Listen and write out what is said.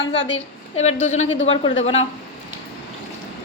আদির। এবার দুজনকে দুবার করে দেবো, নাও।